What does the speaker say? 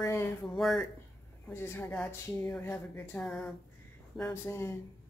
From work, we just hung out, chill, have a good time. You know what I'm saying?